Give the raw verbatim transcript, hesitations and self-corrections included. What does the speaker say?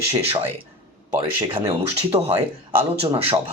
শেষ হয়। পরে সেখানে অনুষ্ঠিত হয় আলোচনা সভা।